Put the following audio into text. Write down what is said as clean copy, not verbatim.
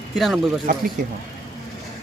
93 বছর। আপনি কে হন?